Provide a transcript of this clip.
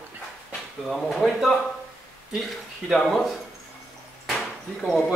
Lo damos vuelta y giramos. Y como